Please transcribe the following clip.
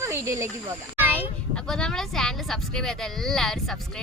വീഡിയോയിലേക്ക് പോകാം. ഹായ്, അപ്പോൾ നമ്മളെ ചാനൽ സബ്സ്ക്രൈബ് ചെയ്ത എല്ലാവരും സബ്സ്ക്രൈബ്.